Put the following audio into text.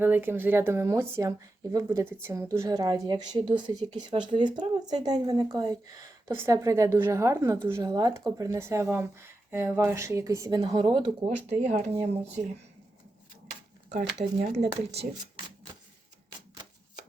Великим зарядом емоціям, і ви будете цьому дуже раді. Якщо досить якісь важливі справи в цей день виникають, то все пройде дуже гарно, дуже гладко, принесе вам вашу якусь винагороду, кошти і гарні емоції. Карта дня для тельців.